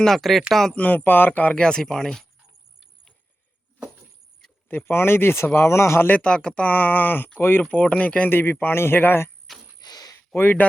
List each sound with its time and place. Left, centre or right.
0.0 s speech: centre
0.8 s speech: left
1.5 s speech: centre
4.7 s speech: left
6.1 s speech: centre
7.6 s speech: centre; by 9.3 s left
9.8 s a sound: left
10.2 s speech: left